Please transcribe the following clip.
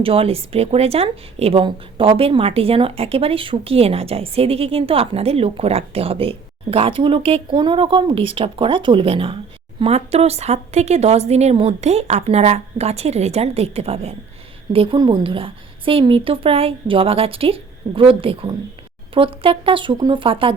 জল স্প্রে করে যান এবং টবের মাটি যেন একেবারে শুকিয়ে না যায় সেদিকে কিন্তু আপনাদের লক্ষ্য রাখতে হবে। গাছগুলোকে কোনো রকম ডিস্টার্ব করা চলবে না। মাত্র 7 থেকে 10 দিনের মধ্যেই আপনারা গাছের রেজাল্ট দেখতে পাবেন। দেখুন বন্ধুরা, সেই মৃতপ্রায় জবা গাছটির গ্রোথ দেখুন। প্রত্যেকটা শুকনো পাতা।